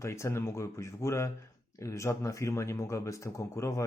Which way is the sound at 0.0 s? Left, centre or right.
Left.